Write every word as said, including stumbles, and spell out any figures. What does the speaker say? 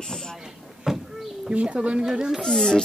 Yumurtalarını görüyor musun?